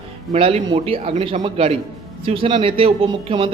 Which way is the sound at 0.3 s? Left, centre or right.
Right.